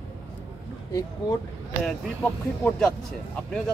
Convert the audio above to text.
এই কোর্ট দুই পক্ষই কোর্ট যাচ্ছে, আপনিও।